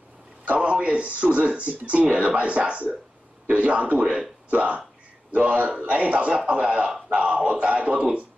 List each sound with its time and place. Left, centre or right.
0.6 s a man's voice: right